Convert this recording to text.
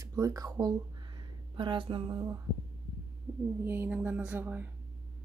Black Hole, по-разному его я иногда называю.